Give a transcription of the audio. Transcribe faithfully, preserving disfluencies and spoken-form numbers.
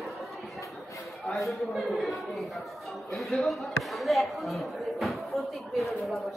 আমরা এখনই প্রতীক বেরোলো বাবা।